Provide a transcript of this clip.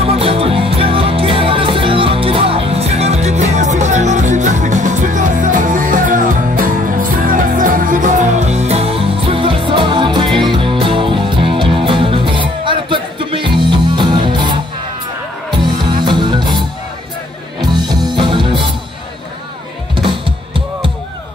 Četiri, jedan ruki jedan, jedan ruki dva, jedan ruki tri, jedan ruki četiri, smrtala sa oružje jedan, smrtala sa oružje dva, smrtala sa oružje tri. Ajde, to me.